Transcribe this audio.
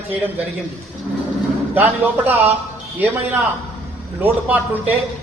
చేయడం జరిగింది. దాని లోపల ఏమైనా లోటుపాట్లుంటే.